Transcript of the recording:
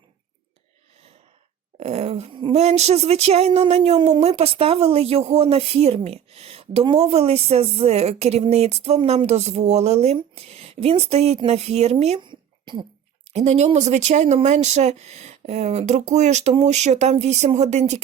Менше, звичайно, на ньому. Ми поставили його на фірмі. Домовилися з керівництвом, нам дозволили. Він стоїть на фірмі, і на ньому, звичайно, менше друкуєш, тому що там 8 годин тільки.